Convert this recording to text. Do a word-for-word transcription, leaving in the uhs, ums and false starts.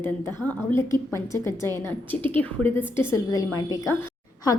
ಅವಲಕ್ಕಿ ಪಂಚಕಜ್ಜಾಯನ ಚಿಟಿಕೆ ಹೊಡೆದಷ್ಟೇ ಸುಲಭದಲ್ಲಿ ಮಾಡಬೇಕಾ?